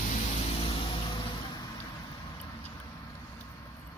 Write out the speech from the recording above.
(no speech)